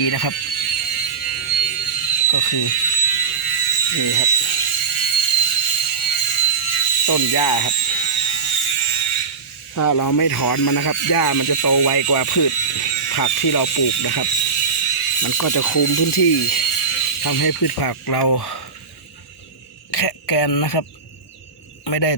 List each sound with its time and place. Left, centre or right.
0.1 s speech: left
0.3 s a sound: left
2.2 s speech: left
2.6 s a sound: left
7.3 s speech: left
7.7 s a sound: left
9.7 s speech: left
14.6 s mechanisms: left
15.4 s speech: left
16.0 s speech: left
17.2 s speech: left
20.1 s speech: left
21.8 s cricket: left